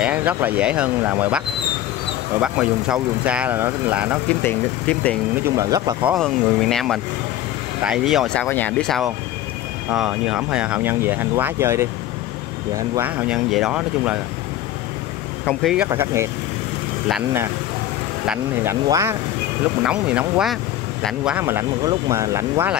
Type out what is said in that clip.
Rất là dễ hơn là ngoài Bắc. Ngoài Bắc mà vùng sâu vùng xa là nó kiếm tiền nói chung là rất là khó hơn người miền Nam mình. Tại lý do sao cả nhà biết sao không? Như hổm hay Hậu Nhân về Thanh Hóa chơi đi, về Thanh Hóa Hậu Nhân về đó nói chung là không khí rất là khắc nghiệt, lạnh nè, lạnh thì lạnh quá, lúc mà nóng thì nóng quá, lạnh quá mà lạnh mà có lúc mà lạnh quá là.